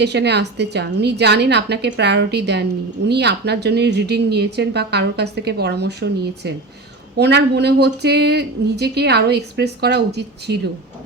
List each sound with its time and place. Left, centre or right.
0.0 s speech: right